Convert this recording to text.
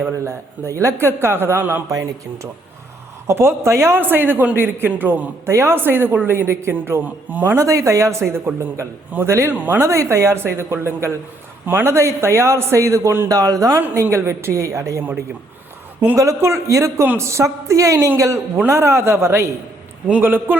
தேவையில்லை. அந்த இலக்குக்காக தான் நாம் பயணிக்கின்றோம். அப்போது தயார் செய்து கொண்டிருக்கின்றோம், தயார் செய்து கொள்ள இருக்கின்றோம். மனதை தயார் செய்து கொள்ளுங்கள். முதலில் மனதை தயார் செய்து கொள்ளுங்கள். மனதை தயார் செய்து கொண்டால்தான் நீங்கள் வெற்றியை அடைய முடியும். உங்களுக்குள் இருக்கும் சக்தியை நீங்கள் உணராத வரை, உங்களுக்குள்.